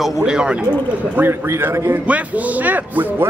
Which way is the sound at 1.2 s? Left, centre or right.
Right.